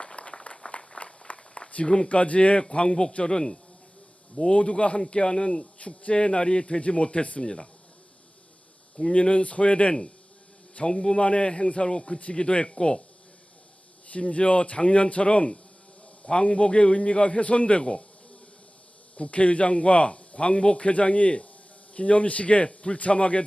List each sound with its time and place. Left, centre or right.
0.0 s a sound: left
0.7 s a sound: left
1.8 s a man's voice: left
2.6 s a man's voice: left
4.5 s a man's voice: left
5.8 s a man's voice: left
7.4 s a man's voice: left
9.1 s a man's voice: left
10.8 s a man's voice: left
11.2 s a man's voice: left
11.9 s a man's voice: left
12.3 s a man's voice: left
14.2 s a man's voice: left
19.1 s a man's voice: left